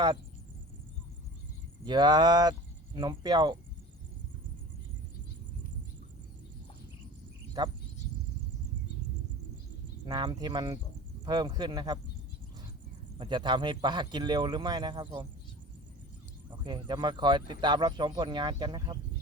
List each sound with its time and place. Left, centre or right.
1.8 s speech: centre
10.1 s speech: centre
13.1 s speech: centre
16.5 s speech: centre